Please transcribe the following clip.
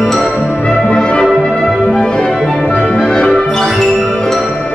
(no speech)